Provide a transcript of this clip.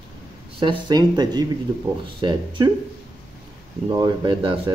60 dividido por 7, 9 vai dar